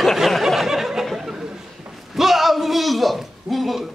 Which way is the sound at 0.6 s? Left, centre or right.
Centre.